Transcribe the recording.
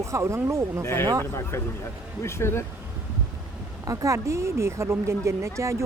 ข้าวทั้งลูกเนาะค่ะเนาะ Nee, maar dat maakt verder niet uit. Hoe is het verder? อากาศดีดีค่ะลมเย็นๆนะจ้าอยู่